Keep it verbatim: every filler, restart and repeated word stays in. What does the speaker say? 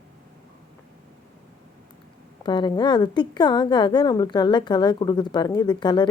பாருங்கள், அது திக்காக ஆக ஆக நம்மளுக்கு நல்ல கலர் கொடுக்குது பாருங்கள். இது கலர்.